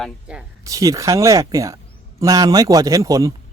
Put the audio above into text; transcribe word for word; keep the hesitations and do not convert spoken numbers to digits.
จ้ะ ฉีดครั้งแรกเนี่ย นานไหมกว่าจะเห็นผล